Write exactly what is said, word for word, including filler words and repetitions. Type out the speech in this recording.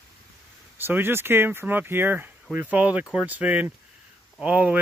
So we just came from up here. We followed the quartz vein all the way.